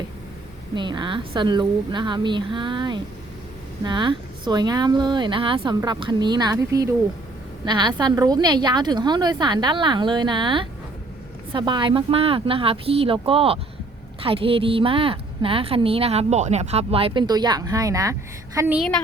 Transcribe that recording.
นี่นะซันรูฟนะคะมีให้ นะ สวยงามเลยนะคะสำหรับคันนี้นะพี่ๆดู นะคะซันรูฟเนี่ยยาวถึงห้องโดยสารด้านหลังเลยนะ สบายมากๆนะคะ พี่แล้วก็ ถ่ายเทดีมากนะคันนี้นะคะเบาะเนี่ยพับไว้เป็นตัวอย่างให้นะคันนี้นะคะ